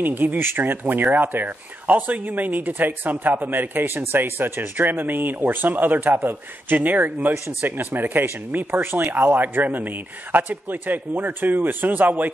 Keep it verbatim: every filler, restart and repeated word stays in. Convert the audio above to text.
And give you strength when you're out there. Also, you may need to take some type of medication, say such as Dramamine or some other type of generic motion sickness medication. Me personally, I like Dramamine. I typically take one or two as soon as I wake